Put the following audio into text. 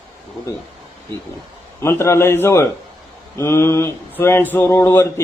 कुठे? ठीक आहे, मंत्रालय जवळ so and so रोडवरती.